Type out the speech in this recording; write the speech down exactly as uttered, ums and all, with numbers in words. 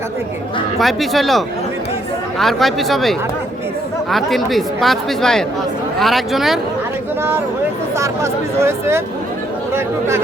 কয় পিস হইলো? আর কয় পিস হবে? আর তিন পিস, পাঁচ পিস ভাইয়ের। আর একজনের? আরেকজনের হয়েছে চার পাঁচ পিস হয়েছে, ওরা একটু।